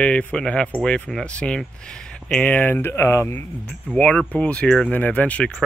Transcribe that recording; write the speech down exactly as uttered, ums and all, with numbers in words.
Foot and a half away from that seam. And um, water pools here and then eventually